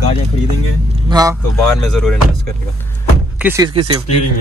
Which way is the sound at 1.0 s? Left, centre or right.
Centre.